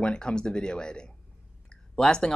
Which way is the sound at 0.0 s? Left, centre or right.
Centre.